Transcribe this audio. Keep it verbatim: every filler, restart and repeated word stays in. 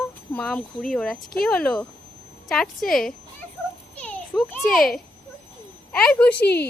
মাম ঘুড়ি ওড়াচ্ছে। কি হলো? চাটছে, শুকছে। এই খুশি।